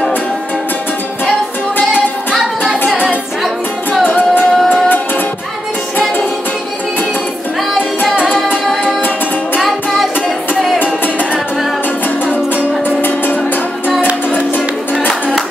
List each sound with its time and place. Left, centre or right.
4.1 s music: left
9.6 s music: centre
12.3 s music: left
13.0 s music: left